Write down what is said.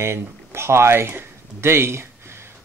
And pi d.